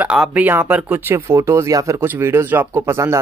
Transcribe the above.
आप भी यहाँ पर कुछ फोटोज या फिर कुछ वीडियोस जो आपको पसंद